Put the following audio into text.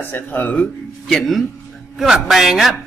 Sẽ thử chỉnh cái mặt bàn á.